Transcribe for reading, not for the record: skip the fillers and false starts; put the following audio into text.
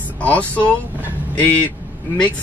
Also, it makes